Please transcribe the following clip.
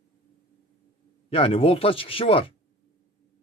Yani voltaj çıkışı var.